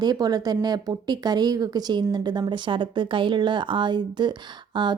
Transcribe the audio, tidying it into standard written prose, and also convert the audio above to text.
അതേപോലെ തന്നെ പൊട്ടിക്കരയുകയൊക്കെ ചെയ്യുന്നുണ്ട് നമ്മുടെ ശരത്ത്. കയ്യിലുള്ള ആ ഇത്.